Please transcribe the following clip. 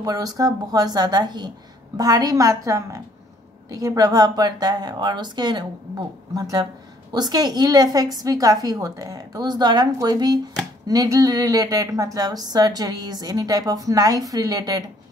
ऊपर उसका बहुत ज़्यादा ही भारी मात्रा में, ठीक है, प्रभाव पड़ता है और उसके मतलब उसके इल इफेक्ट्स भी काफ़ी होते हैं। तो उस दौरान कोई भी निडल रिलेटेड मतलब surgeries, any type of knife related।